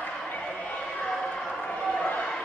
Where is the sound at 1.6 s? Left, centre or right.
Left.